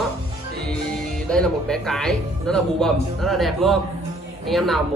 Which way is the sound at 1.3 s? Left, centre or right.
Centre.